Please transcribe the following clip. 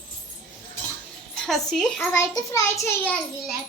హసి. అవైతే ఫ్రై చేయాలి.